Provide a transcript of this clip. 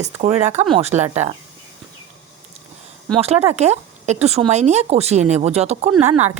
Paste করে রাখা মশলাটাকে একটু সময় নিয়ে কষিয়ে নেব যতক্ষণ না নারকেল।